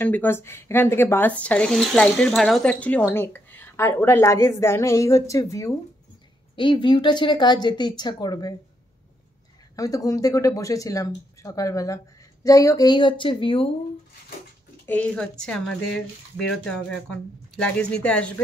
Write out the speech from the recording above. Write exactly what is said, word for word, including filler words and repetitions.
Because এখান থেকে বাস ছাড়ে, কিন্তু ফ্লাইটের ভাড়াও তো অ্যাকচুয়ালি অনেক, আর ওরা লাগেজ দেয় না। এই হচ্ছে ভিউ। এই ভিউটা ছেড়ে কার যেতে ইচ্ছা করবে? আমি তো ঘুম থেকে উঠে বসেছিলাম সকালবেলা। যাই হোক, এই হচ্ছে ভিউ, এই হচ্ছে আমাদের বেরোতে হবে এখন, লাগেজ নিতে আসবে।